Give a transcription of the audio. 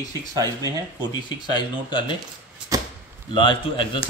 6 size में है, 46 size note कर लें, large to XL.